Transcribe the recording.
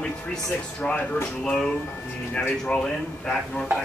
36 dry, birds are low. The navigate draw in, back north, back.